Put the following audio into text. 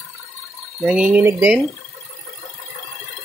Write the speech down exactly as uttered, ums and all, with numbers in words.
Nanginginig din.